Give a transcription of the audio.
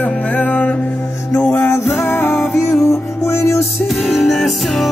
No, I love you when you sing that song.